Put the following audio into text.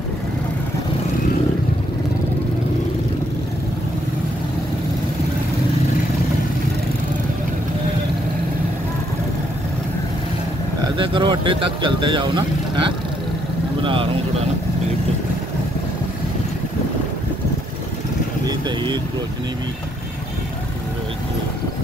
ऐसे करो, अड्डे तक चलते जाओ ना। हैं, बना रहा हूँ थोड़ा ना क्लिप। अभी सही रोशनी भी। सूरज।